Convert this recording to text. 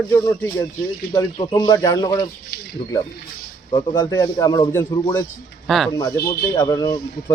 জন্য ঠিক আছে, কিন্তু আমি প্রথমবার জামনগরে ঢুকলাম। গতকাল থেকে আমি আমার অভিযান শুরু করেছি। হ্যাঁ। এখন মাঝে মধ্যেই আবার।